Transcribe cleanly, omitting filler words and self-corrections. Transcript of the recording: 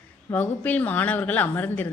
வகுப்பில் மாணவர்கள் அமர்ந்திருந்த.